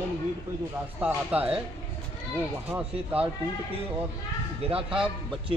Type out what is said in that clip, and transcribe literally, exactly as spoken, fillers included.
Gate पे जो रास्ता आता है वो वहाँ से तार टूट के और गिरा था, बच्चे।